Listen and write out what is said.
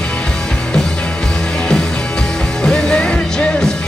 Religious.